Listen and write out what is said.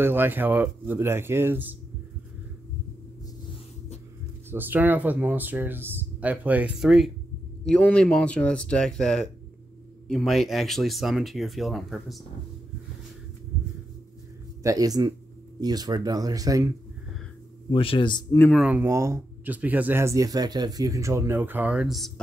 Really like how the deck is. So starting off with monsters, I play 3. The only monster in this deck that you might actually summon to your field on purpose that isn't used for another thing, which is Numeron Wall, just because it has the effect of if you control no cards,